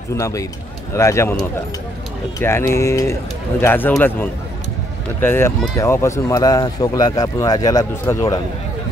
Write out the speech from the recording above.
जुना बैल राजा म्हणून होता, तर त्याने गाजवलाच. मग तेव्हापासून मला शौक लागला का आपण राजाला दुसरा जोड आणू.